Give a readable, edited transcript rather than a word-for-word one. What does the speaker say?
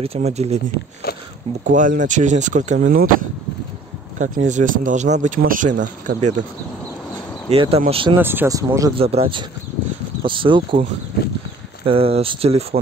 Третьем отделении. Буквально через несколько минут, как мне известно, должна быть машина к обеду. И эта машина сейчас может забрать посылку с телефона.